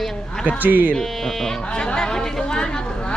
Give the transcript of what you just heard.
Yang kecil. Yang bawahnya kecil.